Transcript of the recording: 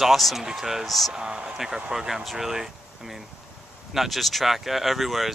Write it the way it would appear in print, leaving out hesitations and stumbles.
Awesome because I think our program's really, I mean, not just track, everywhere.